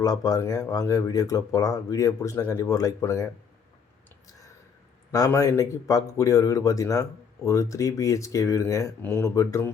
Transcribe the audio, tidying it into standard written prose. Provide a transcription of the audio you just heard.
ஃபுல்லாக பாருங்கள். வாங்க வீடியோக்குள்ளே போகலாம். வீடியோ பிடிச்சினா கண்டிப்பாக ஒரு லைக் பண்ணுங்கள். நாம் இன்றைக்கி பார்க்கக்கூடிய ஒரு வீடு பார்த்திங்கன்னா ஒரு 3 BHK வீடுங்க. 3 பெட்ரூம்.